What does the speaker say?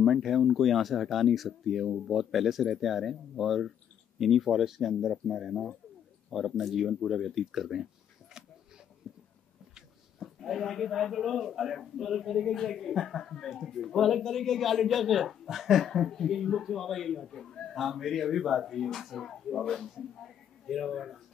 Government है उनको यहाँ से हटा नहीं सकती है, वो बहुत पहले से रहते आ रहे हैं और इन्हीं फॉरेस्ट के अंदर अपना रहना और अपना जीवन पूरा व्यतीत कर रहे हैं। वो अलग तरीके के ऑल इंडिया से ये मुख्य बाबा यही आते हैं। हाँ, मेरी अभी बात हुई उनसे, बाबा जी से।